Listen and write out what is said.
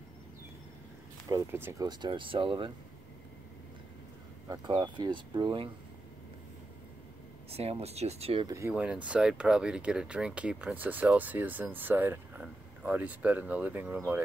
Brother Pits and Co-star Sullivan. Our coffee is brewing. Sam was just here, but he went inside probably to get a drinky. Princess Elsie is inside on Audie's bed in the living room.